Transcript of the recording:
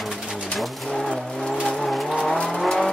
(no speech)